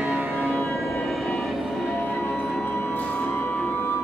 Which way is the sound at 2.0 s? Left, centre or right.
Centre.